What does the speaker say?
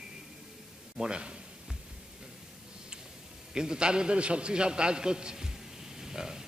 মনে হয়, কিন্তু তার ভেতরে শক্তি সব কাজ করছে।